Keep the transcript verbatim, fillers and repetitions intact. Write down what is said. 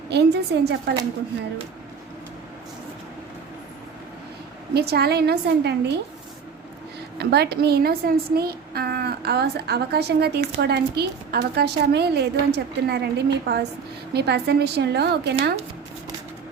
Angels ఏం చెప్పాలనుకుంటున్నారు? మీరు చాలా ఇన్నోసెంట్ అండి. బట్ మీ ఇన్నోసెన్స్ని అవకాశంగా తీసుకోవడానికి అవకాశమే లేదు అని చెప్తున్నారండి మీ పర్స్ మీ పర్సన్ విషయంలో, ఓకేనా?